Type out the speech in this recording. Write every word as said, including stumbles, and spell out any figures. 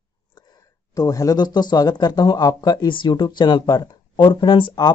तो हेलो दोस्तों, स्वागत करता हूं आपका इस यूट्यूब चैनल पर। और फ्रेंड्स, आप।